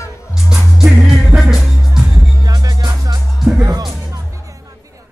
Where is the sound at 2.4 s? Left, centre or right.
Right.